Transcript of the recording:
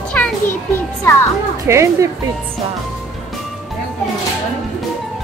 Candy pizza. Candy pizza.